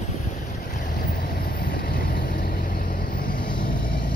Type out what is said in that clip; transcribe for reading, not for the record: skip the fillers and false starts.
(no speech)